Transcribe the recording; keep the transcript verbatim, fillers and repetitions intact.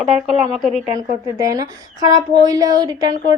Order করলে আমাকে return করতে দেয় না, খারাপ হইলেও রিটার্ন।